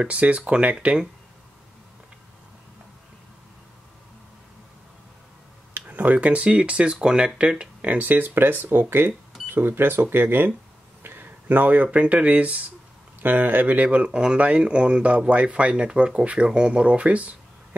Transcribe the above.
It says connecting. Now you can see it says connected and says press OK. So we press OK again. Now your printer is available online on the Wi-Fi network of your home or office.